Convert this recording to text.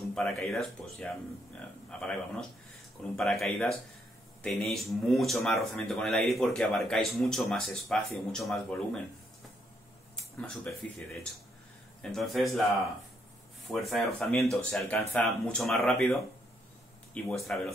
Un paracaídas, pues ya apaga y vámonos. Con un paracaídas tenéis mucho más rozamiento con el aire porque abarcáis mucho más espacio, mucho más volumen, más superficie, de hecho. Entonces la fuerza de rozamiento se alcanza mucho más rápido y vuestra velocidad.